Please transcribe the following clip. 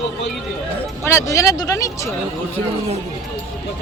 ওনা দুজনের দুটো নিচ্ছ?